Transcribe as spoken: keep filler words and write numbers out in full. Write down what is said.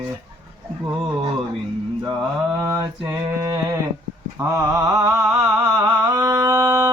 गोविंदाचे. आ.